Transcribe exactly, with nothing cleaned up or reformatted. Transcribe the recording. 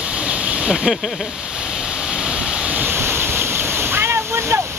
ኧረ ጉድ ነው።